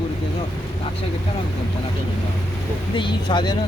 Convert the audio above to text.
이렇게 해서 낚시하기 편하거든, 배낚시는요. 근데 이 좌대는.